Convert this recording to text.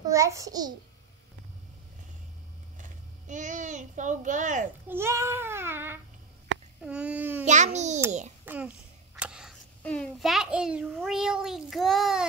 Let's eat. So good. Yeah. Yummy. That is really good.